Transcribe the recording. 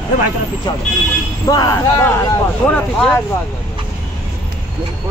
अरे भाई थोड़ा पीछे आ जाओ, बस बस बस, थोड़ा पीछे।